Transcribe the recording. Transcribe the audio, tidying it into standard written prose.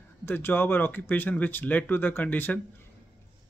The job or occupation which led to the condition.